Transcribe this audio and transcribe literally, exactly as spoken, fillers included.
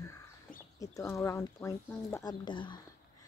Ito ang round point ng Baabda.